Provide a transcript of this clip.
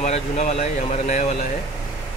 हमारा जूना वाला है, ये हमारा नया वाला है।